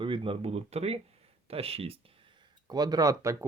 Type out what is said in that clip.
Відповідно, будуть 3 та 6. Квадрат такого.